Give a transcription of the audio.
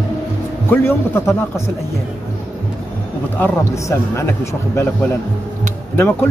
كل يوم بتتناقص الأيام وبتقرب للسماء، مع انك مش واخد بالك ولا أنا، إنما كل.